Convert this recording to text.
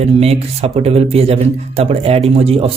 Make supportable পেয়ে যাবেন, তারপর অ্যাড ইমোজি।